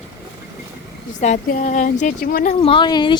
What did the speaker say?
Tsis xav tias ntshe tsis muaj neeg mob li.